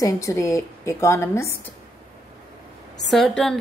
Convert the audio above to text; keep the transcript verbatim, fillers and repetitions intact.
Century economist. Certain.